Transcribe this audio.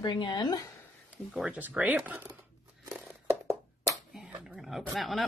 Bring in Gorgeous Grape. And we're going to open that one up.